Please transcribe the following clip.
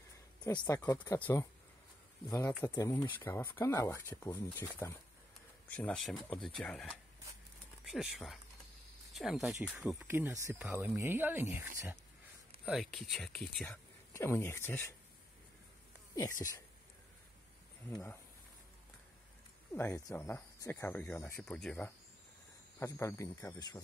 To jest ta kotka, co 2 lata temu mieszkała w kanałach ciepłowniczych tam przy naszym oddziale. Przyszła. Chciałem dać jej chrupki, nasypałem jej, ale nie chce. Oj, kicia, kicia. Czemu nie chcesz? Nie chcesz. No. Najedzona. Ciekawe, gdzie ona się podziewa. Patrz, Balbinka wyszła.